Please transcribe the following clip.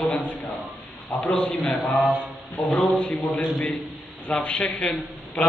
Slovenska a prosíme vás o vroucí modlitby za všechen.